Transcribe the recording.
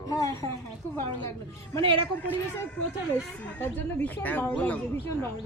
হ্যাঁ হ্যাঁ হ্যাঁ, খুব ভালো লাগলো। মানে এরকম পরিবেশে প্রথম এসেছি, তার জন্য ভীষণ ভালো লাগছে, ভীষণ ভালো।